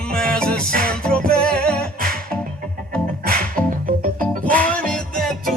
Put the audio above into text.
Mese Saint-Tropez. Poi mi detto.